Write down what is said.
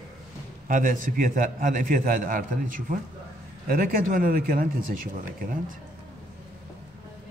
هذا superior، هذا inferior thyroid artery تشوفون. ال recurrent، وين ال recurrent؟ هسه نشوف ال recurrent.